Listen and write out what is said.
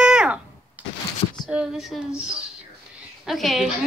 Now. So this is okay.